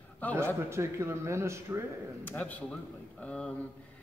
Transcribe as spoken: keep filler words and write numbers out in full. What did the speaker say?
this Oh, ab- particular ministry? And Absolutely. Um,